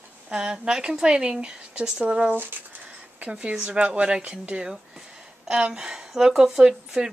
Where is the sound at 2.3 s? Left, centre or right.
Right.